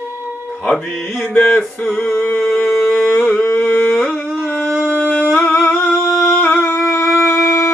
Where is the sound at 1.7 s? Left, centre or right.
Left.